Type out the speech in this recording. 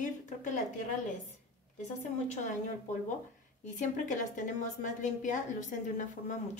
Creo que la tierra les hace mucho daño el polvo y siempre que las tenemos más limpia lucen de una forma mucho.